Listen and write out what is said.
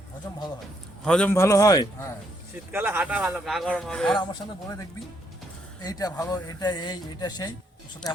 হজম ভালো হয়। হজম ভালো হয়। হ্যাঁ। শীতকালে হাঁটা ভালো, গা গরম হবে। আর আমার সামনে বলে দেখবি এইটা ভালো, এটা এই, এটা সেই, ওর সাথে।